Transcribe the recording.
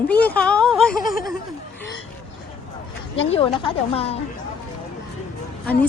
พี่เขา ยังอยู่นะคะ เดี๋ยวมา อันนี้